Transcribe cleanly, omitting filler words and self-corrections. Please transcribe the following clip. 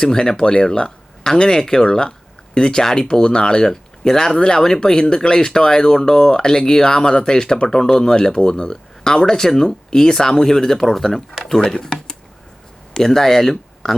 സിംഹനെ പോലെയുള്ള അങ്ങനെയൊക്കെയുള്ള ഇത് ചാടിപ്പോകുന്ന ആളുകൾ യഥാർത്ഥത്തിൽ അവനിപ്പോൾ ഹിന്ദുക്കളെ ഇഷ്ടമായതുകൊണ്ടോ അല്ലെങ്കിൽ ആ മതത്തെ ഇഷ്ടപ്പെട്ടുകൊണ്ടോ ഒന്നുമല്ല പോകുന്നത്. അവിടെ ചെന്നും ഈ സാമൂഹ്യവിരുദ്ധ പ്രവർത്തനം തുടരും. എന്തായാലും.